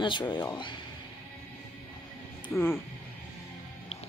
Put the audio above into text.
That's really all.